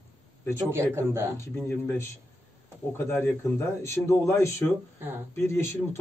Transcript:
Ve çok yakında. 2025 o kadar yakında. Şimdi olay şu. Ha. Bir yeşil